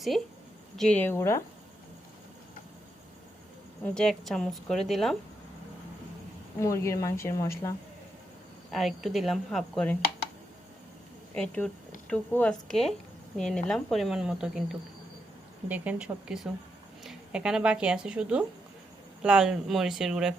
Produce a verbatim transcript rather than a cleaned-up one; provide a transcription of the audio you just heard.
জিরে গুঁড়া যে এক চামচ করে দিলাম, মুরগির মাংসের মশলা আর একটু দিলাম হাফ করে। এটুকু আজকে নিয়ে নিলাম পরিমাণ মতো। কিন্তু দেখেন সব কিছু এখানে বাকি আছে, শুধু লাল মরিচের গুঁড়া।